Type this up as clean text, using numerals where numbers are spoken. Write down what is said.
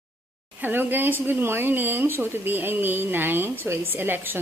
Hello guys, good morning. So today ay May 9, so it's election.